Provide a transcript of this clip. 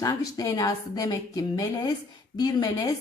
Başlangıç DNA'sı demek ki melez, bir melez.